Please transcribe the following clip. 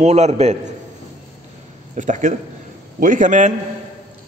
Molar pad. افتح كده. وإيه كمان؟